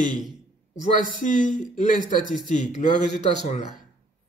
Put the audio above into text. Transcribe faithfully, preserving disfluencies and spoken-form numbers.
Voici les statistiques, les résultats sont là.